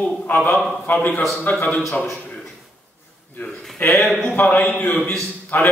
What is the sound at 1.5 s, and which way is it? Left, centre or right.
Speech, left.